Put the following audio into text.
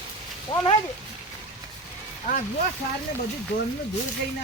કોણ હેડ? આ જો સારને બધું ધોરનું ધૂળ કઈ.